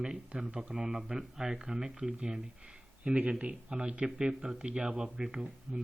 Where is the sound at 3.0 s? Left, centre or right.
Right.